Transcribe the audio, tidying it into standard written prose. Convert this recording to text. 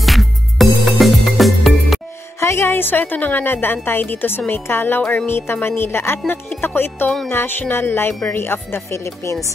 Hi guys! So eto na nga, nadaan tayo dito sa may Calao, Ermita, Manila at nakita ko itong National Library of the Philippines.